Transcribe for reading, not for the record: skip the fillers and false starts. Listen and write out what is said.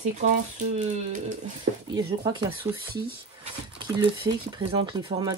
Séquence, je crois qu'il y a Sophie qui le fait, qui présente les formats.